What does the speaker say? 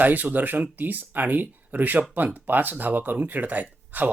साई सुदर्शन 30 आणि रिषभ पंत 5 धावा करून खेळत आहेत.